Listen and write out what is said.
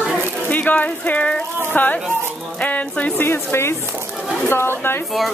He got his hair cut, and so you see his face is all nice.